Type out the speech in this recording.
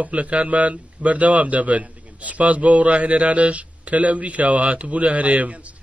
خولەکانمان بەردەوام دەبن. سوپاس بۆ ئەو ڕاهێنەرانەش کە لە ئەمریکاوە هاتبوونە هەرێم.